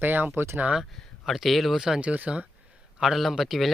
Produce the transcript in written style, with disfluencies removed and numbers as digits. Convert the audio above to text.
பெய்யாமல் போச்சுன்னா அடுத்த 7 வருஷம் 5 வருஷம் ஆடெல்லாம் பற்றி.